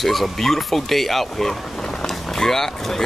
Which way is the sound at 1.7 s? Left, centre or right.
Centre.